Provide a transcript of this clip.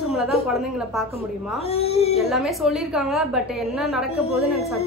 ரூமில் தான் குழந்தைங்கள பார்க்க முடியுமா எல்லாமே சொல்லியிருக்காங்க. பட் என்ன நடக்க போகுதுன்னு எனக்கு.